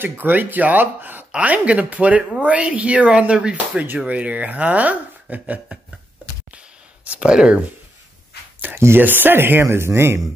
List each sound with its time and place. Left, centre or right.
0.0 s speech: right
7.1 s speech: centre
8.7 s speech: right
9.0 s speech: right